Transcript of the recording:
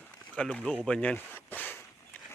Kaloob-looban yan.